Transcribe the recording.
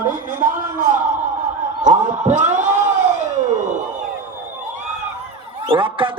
నిదానంగా. అబ్బో! ఒక్క.